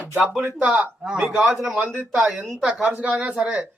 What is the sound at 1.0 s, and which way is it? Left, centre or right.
Speech, centre.